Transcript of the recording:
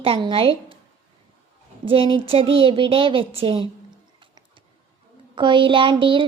തങ്ങൾ ജനിച്ചത് എവിടെ വെച്ച്? കൊയിലാണ്ടിയിൽ